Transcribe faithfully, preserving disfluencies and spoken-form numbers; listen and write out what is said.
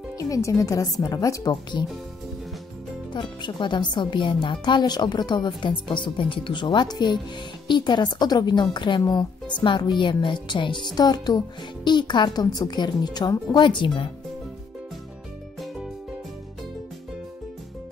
I będziemy teraz smarować boki. Tort przekładam sobie na talerz obrotowy, w ten sposób będzie dużo łatwiej. I teraz odrobiną kremu smarujemy część tortu i kartą cukierniczą gładzimy.